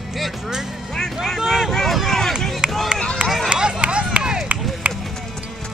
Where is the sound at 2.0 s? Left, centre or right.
Centre.